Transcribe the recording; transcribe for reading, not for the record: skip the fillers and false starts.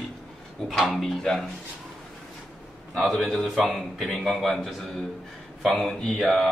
有香味这样。然后这边就是放瓶瓶罐罐，就是防蚊液啊。